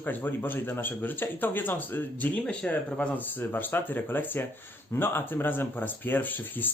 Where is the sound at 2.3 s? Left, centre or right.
Left.